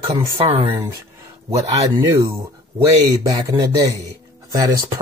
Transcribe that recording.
Confirmed what I knew way back in the day. That is.